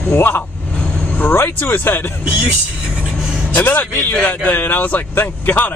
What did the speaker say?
Wow. Right to his head. And then I beat you that day, and I was like, thank God.